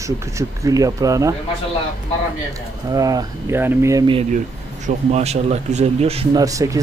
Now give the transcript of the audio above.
Şu küçük gül yaprağına. ما شاء الله مرة 100 100. Ha, yani miye miye diyor. Çok maşallah güzel diyor. Şunlar 8.